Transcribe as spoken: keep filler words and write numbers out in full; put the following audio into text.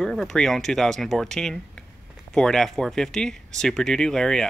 Tour of a pre-owned two thousand fourteen Ford F four fifty Super Duty Lariat.